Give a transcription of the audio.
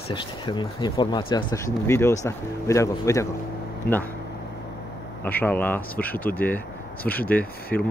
Găsești în informația asta și în video ăsta. Uite acolo, uite acolo. Na. Așa, la sfârșit de film.